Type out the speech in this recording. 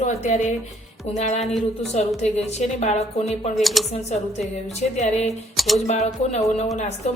અત્યારે ઉનાળાની ઋતુ શરૂ થઈ ગઈ છે અને બાળકોને પણ વેકેશન શરૂ થઈ ગયું છે, ત્યારે રોજ બાળકો નવો નવો નાસ્તો.